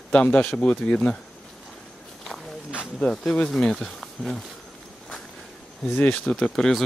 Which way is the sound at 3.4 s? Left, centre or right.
Centre.